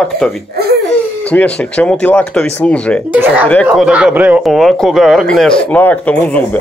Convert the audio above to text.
Laktovi? Čuješ li, čemu ti laktovi služe? Jesam ti rekao da ga, bre, ovako ga rgneš laktom u zube.